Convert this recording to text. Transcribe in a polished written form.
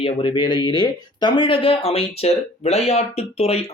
ஒரு வேளையிலே தமிழக அமைச்சர், விளையாட்டுத்துறை.